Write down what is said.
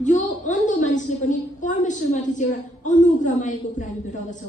यो अन्धो मानिसले पनि परमेश्वरमाथि चाहिँ एउटा अनुग्रह मागेको कुरा हामी भेटाउँदछौँ।